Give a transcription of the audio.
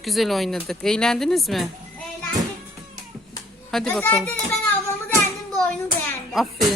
Güzel oynadık. Eğlendiniz mi? Eğlendik. Hadi bakalım. Özellikle ben ablamı da yendim, bu oyunu da yendim. Aferin.